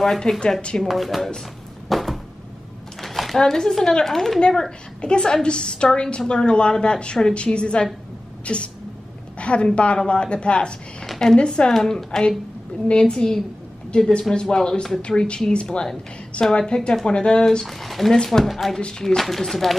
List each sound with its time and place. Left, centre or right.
0.3 s a woman's voice: centre
0.8 s speech: centre
1.9 s a sound: centre
3.3 s a woman's voice: centre
11.1 s a sound: centre
11.3 s a woman's voice: left
11.7 s a woman's voice: centre
15.0 s a woman's voice: left
17.6 s speech: centre
18.1 s speech: centre
18.4 s speech: centre
18.8 s a woman's voice: left
19.0 s speech: centre